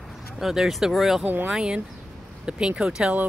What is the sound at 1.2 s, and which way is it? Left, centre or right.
Speech, right.